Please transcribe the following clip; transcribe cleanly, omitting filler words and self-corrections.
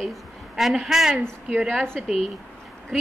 Enhance curiosity.